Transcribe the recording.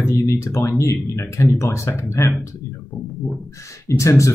You need to buy new. You know, can you buy second hand? You know, in terms of